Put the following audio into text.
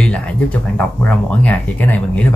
Lại giúp cho bạn đọc ra mỗi ngày. Thì cái này mình nghĩ là.